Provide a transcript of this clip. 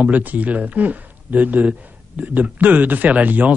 Semble-t-il, de faire l'alliance.